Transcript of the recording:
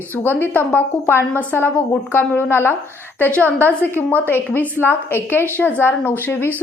सुगंधी तंबाखू, पान मसाला व गुटखा मिळून आला. त्याची अंदाजे किंमत 21,81,920.